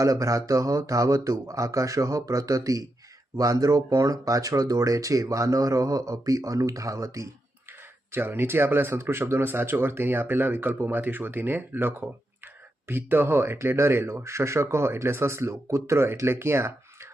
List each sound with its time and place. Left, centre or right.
0.0 s speech: right
7.7 s speech: right